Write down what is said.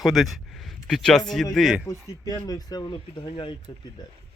Ходить під час Все воно їди. йде постепенно і все воно підганяється піде.